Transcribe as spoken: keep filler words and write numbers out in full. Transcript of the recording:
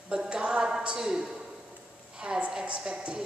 But God, too, has expectations.